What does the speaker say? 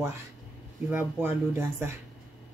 Il va boire l'eau dans ça.